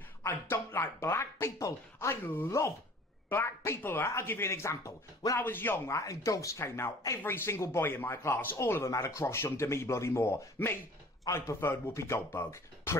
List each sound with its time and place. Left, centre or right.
0.3 s speech: left
5.4 s speech: left
5.9 s speech: left
7.2 s speech: left